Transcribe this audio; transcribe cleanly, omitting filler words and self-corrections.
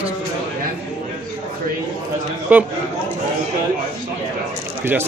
Boom. Because that's